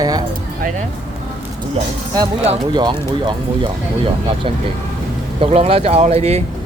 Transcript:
ฮะ อะไรนะ หมูหยอง เออหมูหยอง หมูหยองหมูหยองหมูหยองหมูหยองครับช่างเก่ง ตกลงแล้วจะเอาอะไรดี